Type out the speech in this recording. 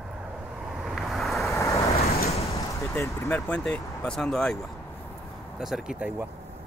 Este es el primer puente pasando a Aiguá. Está cerquita Aiguá.